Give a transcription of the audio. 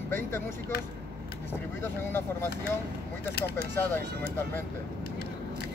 20 músicos distribuidos en una formación muy descompensada instrumentalmente.